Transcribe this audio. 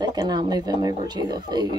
Second, I'll move him over to the food.